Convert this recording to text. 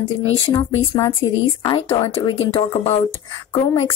Continuation of BSmart series, I thought we can talk about Chrome.